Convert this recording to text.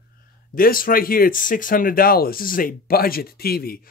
This right here, it's $600. This is a budget TV.